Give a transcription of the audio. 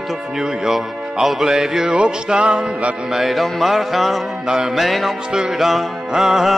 Of New York. Al blijf je ook staan, laat mij dan maar gaan naar mijn Amsterdam.